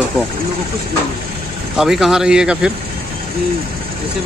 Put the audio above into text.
को हम लोग को कुछ नहीं मिला। अभी कहाँ रहिएगा फिर? अभी ऐसे।